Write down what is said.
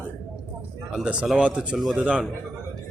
அந்த ஸலவாத்து சொல்வதுதான்.